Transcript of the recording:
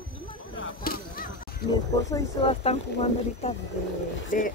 Mi esposo y Sua están jugando ahorita de